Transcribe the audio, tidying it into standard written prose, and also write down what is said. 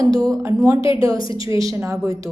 ಒಂದು unwanted situation ಆಗೋಯ್ತು.